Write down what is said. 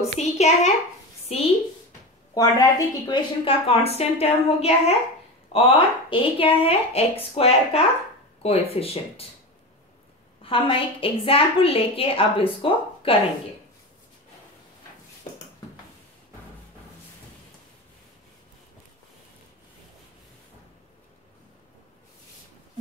सी क्या है? सी quadratic equation का कांस्टेंट टर्म हो गया है और ए क्या है? एक्स स्क्वायर का कोएफिशिएंट। हम एक एग्जाम्पल लेके अब इसको करेंगे।